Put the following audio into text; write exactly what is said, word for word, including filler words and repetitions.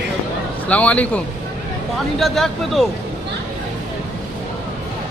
আসসালামু আলাইকুম। পানিটা দেখবে তো।